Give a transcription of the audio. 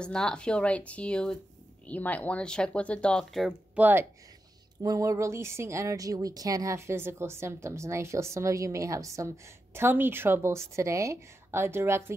Not feel right to you, you might want to check with a doctor. But when we're releasing energy, we can have physical symptoms. And I feel some of you may have some tummy troubles today, directly.